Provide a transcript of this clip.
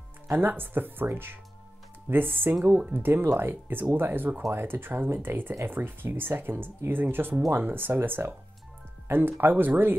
And that's the fridge. This single dim light is all that is required to transmit data every few seconds using just one solar cell. And I was really